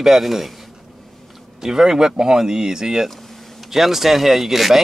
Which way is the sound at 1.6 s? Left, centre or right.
Centre.